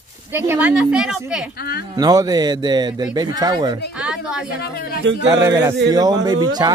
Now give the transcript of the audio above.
¿De qué van a hacer o qué? No, del baby shower. Ah, todavía no sé. La revelación, baby shower.